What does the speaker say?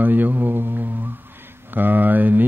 โย กายน